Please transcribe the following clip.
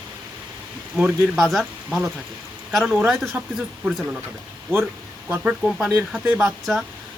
মুরগির বাজার ভালো থাকে, কারণ ওরাই তো সব কিছু পরিচালনা করে। ওর কর্পোরেট কোম্পানির হাতেই বাচ্চা।